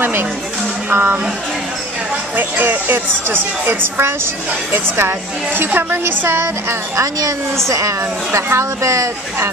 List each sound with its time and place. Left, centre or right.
0.9 s a woman's voice: right
2.3 s a woman's voice: right
7.0 s speech: right